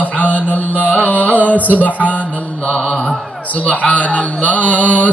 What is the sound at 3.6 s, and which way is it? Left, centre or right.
A man's voice, left.